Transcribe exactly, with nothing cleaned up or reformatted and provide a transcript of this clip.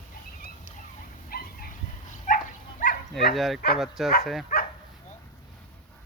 এই যে আরেকটা বাচ্চা আছে।